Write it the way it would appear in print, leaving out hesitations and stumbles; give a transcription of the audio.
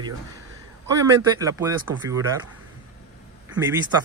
Obviamente la puedes configurar. Mi vista.